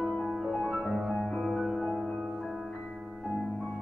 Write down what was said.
(no speech)